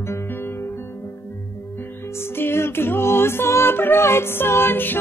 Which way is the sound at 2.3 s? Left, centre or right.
Left.